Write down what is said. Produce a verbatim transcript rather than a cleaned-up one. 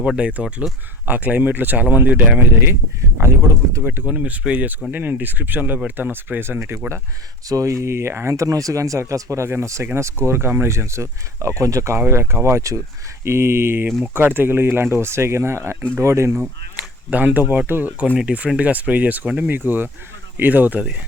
పడ్డాయి తోటలు. ఆ క్లైమేట్లో చాలామంది డ్యామేజ్ అయ్యి, అది కూడా గుర్తుపెట్టుకొని మీరు స్ప్రే చేసుకోండి. నేను డిస్క్రిప్షన్లో పెడతాను స్ప్రేస్ అన్నిటి కూడా. సో ఈ యాంత్రనోస్ కానీ సర్కాస్పోరా కానీ వస్తాయి కానీ స్కోర్ కాంబినేషన్స్ కొంచెం కావ కవాచు, ఈ ముక్కాడి తెగులు ఇలాంటివి వస్తాయి కానీ డోడిన్, దాంతోపాటు కొన్ని డిఫరెంట్గా స్ప్రే చేసుకోండి, మీకు ఇదవుతుంది.